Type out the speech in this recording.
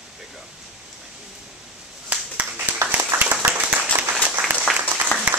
Pick up. Thank you.